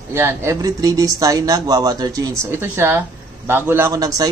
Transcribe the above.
Ayan, every 3 days tayo nagwa-water change. So ito siya, bago lang ako nag